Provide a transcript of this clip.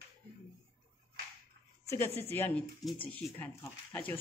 这个字只要你仔细看哈，它就。